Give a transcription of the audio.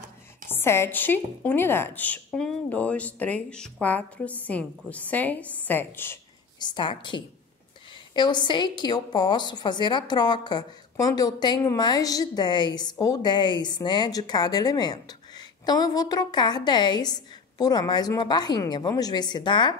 7 unidades. 1, 2, 3, 4, 5, 6, 7. Está aqui. Eu sei que eu posso fazer a troca quando eu tenho mais de 10 ou 10, né, de cada elemento. Então, eu vou trocar 10 por mais uma barrinha. Vamos ver se dá?